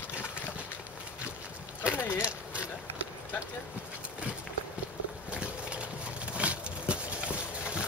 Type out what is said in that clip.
Komm her, her. Bleib hier.